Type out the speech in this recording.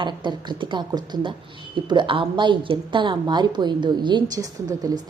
Character Krittika గుర్తుందా? ఇప్పుడు ఆ అమ్మాయి ఎంతలా మారిపోయిందో, ఏం చేస్తుందో తెలిస్తే.